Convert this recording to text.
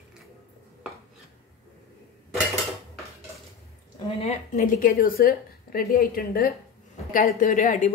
അങ്ങനെ നെല്ലിക്ക juice ready ആയിട്ടുണ്ട്. കാലത്ത് ഒരു അടിപൊളി.